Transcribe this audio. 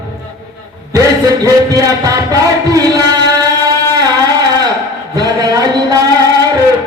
देश घेते आता पाठीला, जागा आली.